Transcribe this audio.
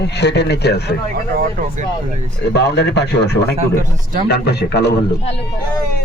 সেটার নিচে আছে, বাউন্ডারির পাশে আছে, অনেক দূরে, ডান পাশে কালো ভাল্লুক।